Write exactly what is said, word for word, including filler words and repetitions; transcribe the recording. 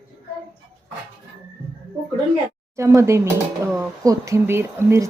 उकडून घ्या. त्यामध्ये मी कोथिंबीर, मिरची.